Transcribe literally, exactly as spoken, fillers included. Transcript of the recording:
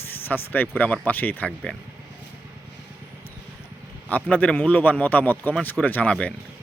Subscribe করে আমার পাশেই থাকবেন। আপনাদের মূল্যবান মতামত কমেন্টস করে জানাবেন।